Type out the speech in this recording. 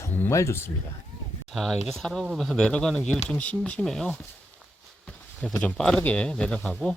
정말 좋습니다. 자, 이제 사라오름에서 내려가는 길이 좀 심심해요. 그래서 좀 빠르게 내려가고.